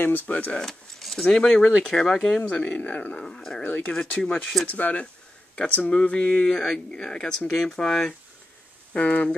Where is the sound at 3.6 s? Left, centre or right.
Left.